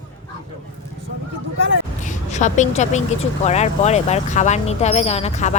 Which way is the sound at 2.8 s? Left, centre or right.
Left.